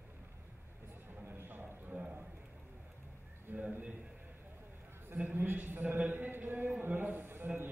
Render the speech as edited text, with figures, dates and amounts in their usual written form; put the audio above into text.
Et c'est Madame Charles qui a amené cette pouliche qui s'appelle Éclair de la Sanière.